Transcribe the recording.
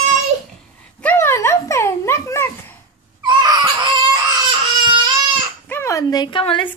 Come on, open. Knock, knock. Come on then. Come on, let's